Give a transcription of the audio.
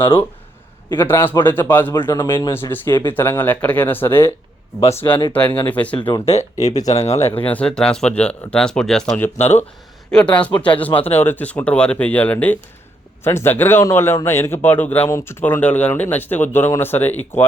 ఇక ట్రాన్స్పోర్ట్ అయితే పాసిబిలిటీ ఉన్న మెయిన్ మెయిన్ సిటీస్కి ఏపీ తెలంగాణ ఎక్కడికైనా సరే బస్ కానీ ట్రైన్ కానీ ఫెసిలిటీ ఉంటే ఏపీ తెలంగాణలో ఎక్కడికైనా సరే ట్రాన్స్పోర్ట్ చేస్తామని చెప్తున్నారు. ఇక ట్రాన్స్పోర్ట్ ఛార్జెస్ మాత్రం ఎవరైతే తీసుకుంటారో వారే పే చేయాలండి. ఫ్రెండ్స్, దగ్గరగా ఉన్న వాళ్ళు ఎవరన్నా ఎనికపాడు గ్రామం చుట్టుపక్కల ఉండే వాళ్ళు కానివ్వండి, నచ్చితే కొద్ది దూరంగా ఉన్నా సరే ఈ.